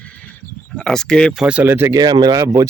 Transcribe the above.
আজকে ফয়সালে থেকে আমরা।